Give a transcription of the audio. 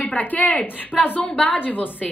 Pra quê? Pra zombar de você.